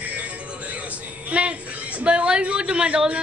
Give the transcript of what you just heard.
Man, but I go to McDonald's.